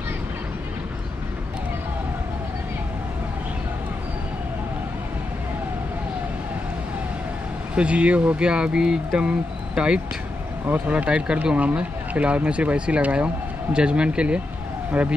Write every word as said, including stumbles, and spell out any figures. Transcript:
तो जी ये हो गया अभी एकदम टाइट, और थोड़ा टाइट कर दूंगा मैं, फ़िलहाल मैं सिर्फ ऐसे ही लगाया हूँ जजमेंट के लिए। और अभी।